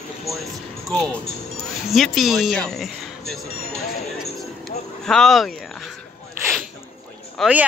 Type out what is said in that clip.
Forest gold. Yippee! Watch out. Mystic Forest. Oh yeah. Oh yeah.